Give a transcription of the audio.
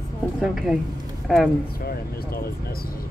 It's okay. Sorry I missed all those messages.